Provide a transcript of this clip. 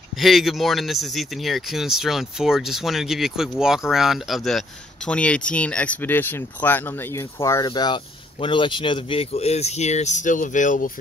Hey, good morning. This is Ethan here at Koons Sterling Ford. Just wanted to give you a quick walk around of the 2018 Expedition Platinum that you inquired about. Wanted to let you know the vehicle is here, still available for